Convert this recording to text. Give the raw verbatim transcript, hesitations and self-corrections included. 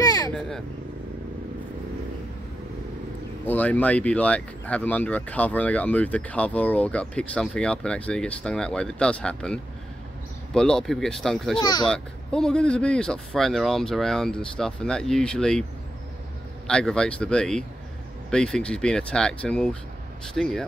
Or they maybe like have them under a cover and they got to move the cover or got to pick something up and accidentally get stung that way. That does happen. But a lot of people get stung because they sort of like, oh my god, there's a bee, it's like throwing their arms around and stuff, and that usually aggravates the bee. Bee thinks he's being attacked and will sting you.